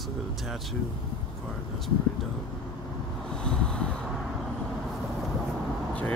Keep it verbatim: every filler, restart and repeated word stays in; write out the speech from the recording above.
Look at the tattoo part. That's pretty dope. J.